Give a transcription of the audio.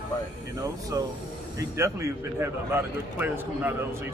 Right. You know, so they definitely have been having a lot of good players coming out of those.